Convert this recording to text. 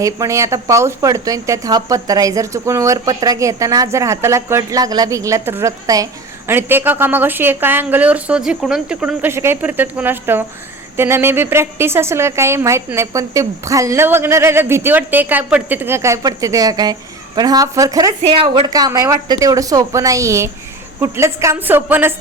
पण हे आता पाऊस पडतोय आणि त्यात हा पत्रा आहे. जर चुकून वर पत्रा घेताना जर हाताला कट लागला बिगला तर रक्त आहे. आणि ते काका मग अशी एका अँगलवर सोज इकडून तिकडून कसे काय फिरतात कुणास ठाऊक. त्यांना may be practice असेल का काही माहीत नाही, पण ते भालणं बघणाऱ्याला भीती वाटते, काय पडते का काय पडते का काय. पण हा खरंच हे अवघड काम आहे, वाटतं तेवढं सोपं नाही आहे. कुठलंच काम सोपं नसतं.